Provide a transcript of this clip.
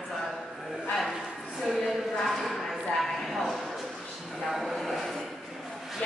So you have to recognize that and help her. She got really.